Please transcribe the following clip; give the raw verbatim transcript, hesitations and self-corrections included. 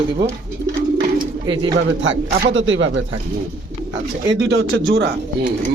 দিব। এই যে এইভাবে থাক, আপাতত এইভাবে থাক। আচ্ছা, এই দুইটা হচ্ছে জোড়া। হুম।